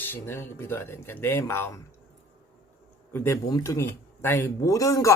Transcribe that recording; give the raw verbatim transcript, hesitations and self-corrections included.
자신을 믿어야 돼. 그러니까 내 마음, 그리고 내 몸뚱이, 나의 모든 것.